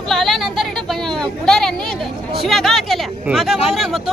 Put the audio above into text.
आल्यानंतर इथं पुढाऱ्यांनी शिव्या गाळ केल्या. मागं.